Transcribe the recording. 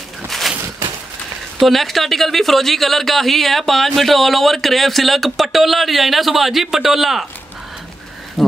तो next article भी फ्रोजी colour का ही है, 5 metre all over crepe silk patola design है सुभाष जी, पटोला।